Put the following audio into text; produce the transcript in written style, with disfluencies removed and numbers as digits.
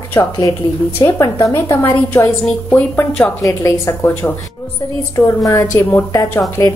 Chocolate લીધી છે, પણ તમે તમારી ચોઇસની કોઈ પણ ચોકલેટ લઈ શકો છો. ગ્રોસરી સ્ટોરમાં જે મોટા ચોકલેટ.